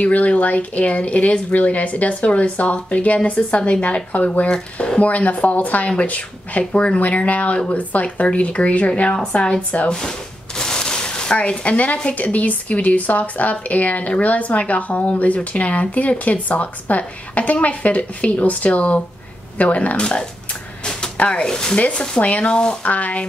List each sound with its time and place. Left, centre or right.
0.0 s speech: left
7.0 s speech: left
9.3 s speech: left
9.8 s a sound: centre; by 12.0 s left
12.2 s speech: left
20.0 s speech: left
21.7 s speech: left
22.5 s speech: left
22.8 s speech: left